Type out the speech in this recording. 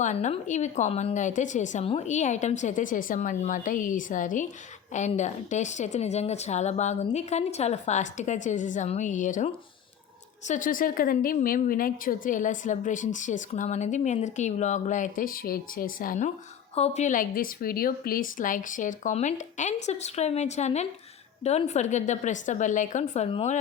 అన్నం ఇవి కామన్గా అయితే చేసాము. ఈ ఐటమ్స్ అయితే చేసామన్నమాట ఈసారి. అండ్ టేస్ట్ అయితే నిజంగా చాలా బాగుంది, కానీ చాలా ఫాస్ట్గా చేసేసాము ఈ ఇయర్. సో చూసారు కదండి, మేము వినాయక చవితి ఎలా సెలబ్రేషన్స్ చేసుకున్నాం అనేది మీ అందరికీ ఈ వ్లాగ్లో అయితే షేర్ చేశాను. Hope you like this video. Please like, share, comment and subscribe my channel. Don't forget the press the bell icon for more.